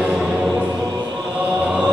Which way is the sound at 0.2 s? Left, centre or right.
Centre.